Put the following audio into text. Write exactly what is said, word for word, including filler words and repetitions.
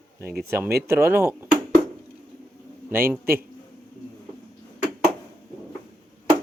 Mahigit isang metro, ano? ninety.